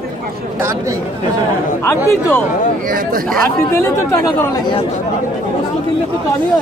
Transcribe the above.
আড্ডি তো আড্ডি দিলে তো টাকা করা লাগে, দিলে তো আমি।